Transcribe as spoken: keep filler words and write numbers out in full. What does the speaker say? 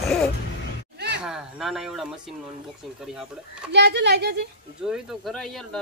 હા, નાના એવડા મશીનનું અનબોક્સિંગ કરી આપણે. લેજે, લઈ જજે. જોઈ તો ખરા યાર.